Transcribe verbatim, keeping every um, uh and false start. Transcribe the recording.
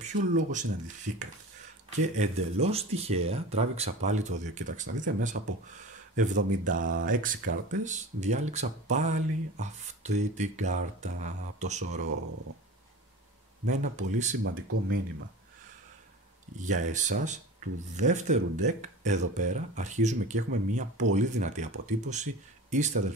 Ποιο λόγο συναντηθήκατε; Και εντελώς τυχαία τράβηξα πάλι το δύο. Κοιτάξτε να δείτε, μέσα από εβδομήντα έξι κάρτες διάλεξα πάλι αυτή την κάρτα από το σωρό. Με ένα πολύ σημαντικό μήνυμα. Για εσάς του δεύτερου deck εδώ πέρα αρχίζουμε και έχουμε μια πολύ δυνατή αποτύπωση. Είστε αδελφοί.